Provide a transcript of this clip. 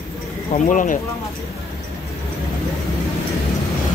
Pamulang ya?